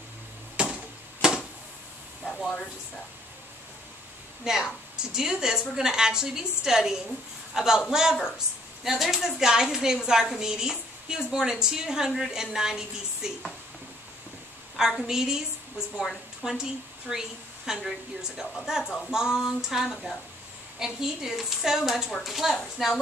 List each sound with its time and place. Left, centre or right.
0.6 s a sound: centre
2.2 s speech: centre
4.5 s a woman's voice: centre
14.8 s a woman's voice: centre
17.6 s a woman's voice: centre